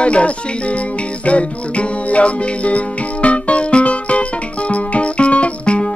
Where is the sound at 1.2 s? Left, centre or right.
Left.